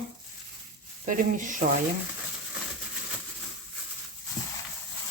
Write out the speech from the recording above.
Перемішаємо.